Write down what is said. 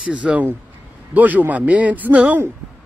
Decisão do Gilmar Mendes, não.